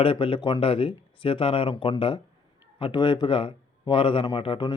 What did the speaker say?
తాడేపల్లి కొండ, అది సీతానగరం కొండ. అటువైపుగా వారధి అనమాట. అటు.